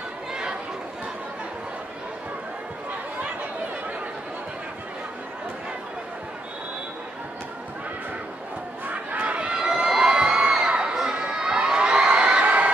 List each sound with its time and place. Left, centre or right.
0.3 s chatter: centre
8.8 s crowd: right